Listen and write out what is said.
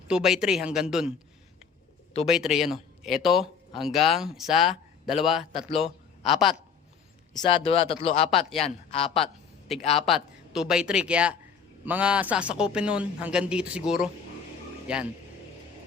2x3 hanggang dun. 2x3 yan oh. Ito hanggang isa, dalawa, tatlo, apat. Isa, dalawa, tatlo, apat. Yan, apat. Tig apat. 2x3 kaya mga sasakupin nun hanggang dito siguro. Yan.